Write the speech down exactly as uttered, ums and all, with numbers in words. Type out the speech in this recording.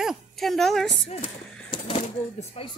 Oh, ten dollars. Good. Now we'll go with the spicy.